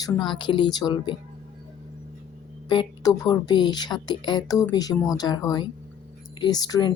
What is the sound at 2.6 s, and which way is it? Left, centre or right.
Speech, centre.